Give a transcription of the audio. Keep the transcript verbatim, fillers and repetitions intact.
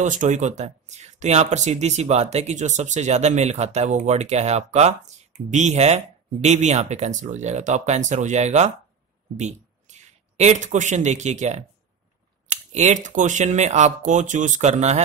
वो स्टोइक होता है। तो यहाँ पर सीधी सी बात है कि जो सबसे ज्यादा मेल खाता है वो वर्ड क्या है आपका, बी है। डी भी यहाँ पे कैंसिल हो जाएगा, तो आपका आंसर हो जाएगा B. Eighth question देखिए क्या है। एट्थ क्वेश्चन में आपको चूज करना है।